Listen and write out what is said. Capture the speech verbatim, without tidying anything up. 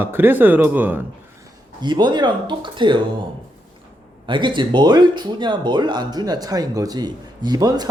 그래서 여러분, 이 번이랑 똑같아요. 알겠지? 뭘 주냐 뭘 안 주냐 차이인 거지. 이 번.